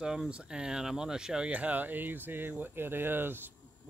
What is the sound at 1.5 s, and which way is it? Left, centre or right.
Speech, right.